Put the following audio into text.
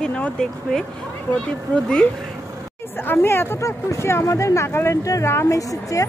নাও, দেখবে প্রদীপ প্রদীপ। আমি এতটা খুশি, আমাদের নাগাল্যান্ডের রাম এসেছে।